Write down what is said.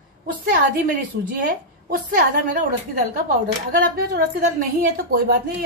उससे आधी मेरी सूजी है, उससे आधा मेरा उड़द की दाल का पाउडर। अगर आपके पास उड़द की दाल नहीं है तो कोई बात नहीं।